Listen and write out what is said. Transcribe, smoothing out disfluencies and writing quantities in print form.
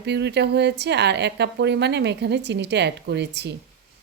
পিউরিটা হয়েছে। আর 1 কাপ পরিমাণে আমি এখানে চিনিটা অ্যাড করেছি।